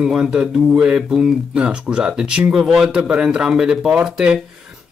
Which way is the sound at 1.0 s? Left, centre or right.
Centre.